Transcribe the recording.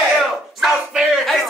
Stop sparing.